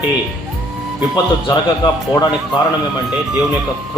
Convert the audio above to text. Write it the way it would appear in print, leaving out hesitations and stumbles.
విపత్తు జరగకపోవడానికి కారణం ఏమంటే దేవుని యొక్క.